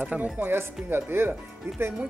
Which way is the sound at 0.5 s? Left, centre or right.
Right.